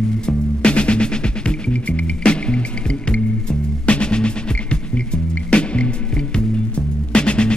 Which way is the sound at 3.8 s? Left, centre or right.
Left.